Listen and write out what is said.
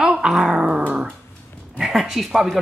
Arr. She's probably going